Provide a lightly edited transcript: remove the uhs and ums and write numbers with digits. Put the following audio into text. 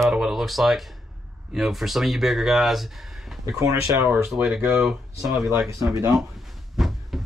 Of what it looks like. You know, for some of you bigger guys, the corner shower is the way to go. Some of you like it, some of you don't.